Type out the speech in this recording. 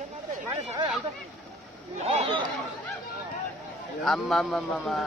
आमामामा।